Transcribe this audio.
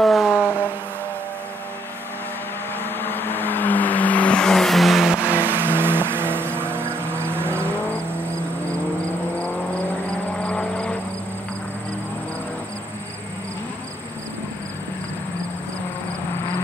(no speech)